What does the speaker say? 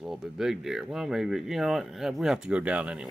A little bit big deer. Well, maybe, you know what? We have to go down anyway.